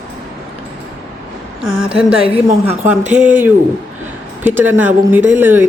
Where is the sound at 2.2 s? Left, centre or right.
Right.